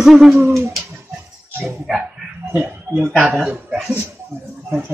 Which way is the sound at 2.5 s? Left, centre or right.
Right.